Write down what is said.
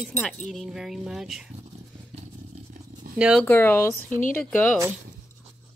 He's not eating very much. No, girls, you need to go.